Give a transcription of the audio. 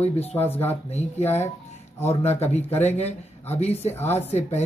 विश्वासघात नहीं किया है और न कभी करेंगे। अभी से आज से पहले।